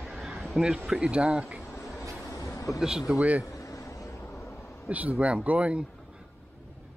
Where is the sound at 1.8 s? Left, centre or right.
Left.